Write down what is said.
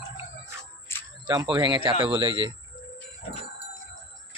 চম্পো ভেঙেছে এতগুলো, এই যে।